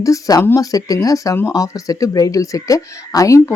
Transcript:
இது செம்ம செட்டுங்க, செம்ம offer set, bridal set.